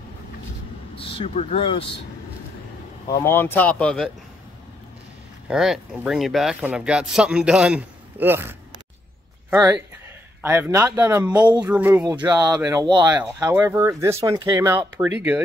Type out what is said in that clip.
Super gross. I'm on top of it. All right, I'll bring you back when I've got something done. Ugh. All right, I have not done a mold removal job in a while. However, this one came out pretty good.